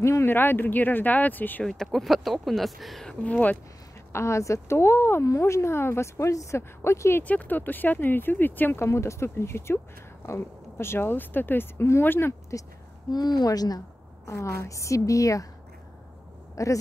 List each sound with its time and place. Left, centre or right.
0.0 s speech: left
1.6 s speech: centre
4.1 s speech: left
7.2 s speech: left
8.8 s speech: left
13.1 s speech: left
14.4 s a woman's voice: left
16.6 s a woman's voice: left